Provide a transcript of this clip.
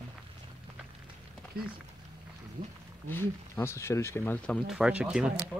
Que isso? Nossa, o cheiro de queimado tá muito forte aqui, mano.